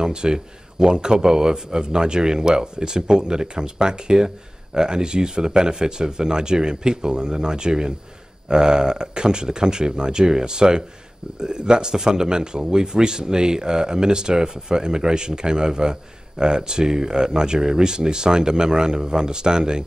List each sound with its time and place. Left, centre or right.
0.0 s speech: right